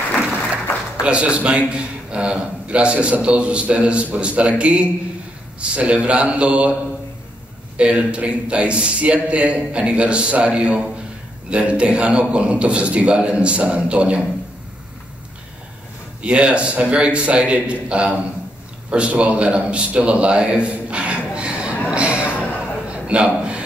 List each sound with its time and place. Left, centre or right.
0.9 s a man's voice: right
7.7 s a man's voice: right
16.2 s a man's voice: right
19.9 s a sound: right
21.9 s music: right
22.6 s a sound: right